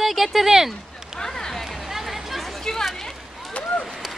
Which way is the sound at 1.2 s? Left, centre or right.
Centre.